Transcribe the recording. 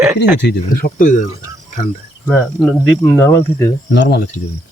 ফ্রিজে থুই দেবেন। শক্ত হয়ে যাবে ঠান্ডায়। না, ডিপ নর্মাল থুইতে হবে। নর্মালে থুই দেবেন।